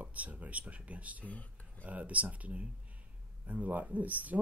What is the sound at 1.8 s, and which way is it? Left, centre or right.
Speech, right.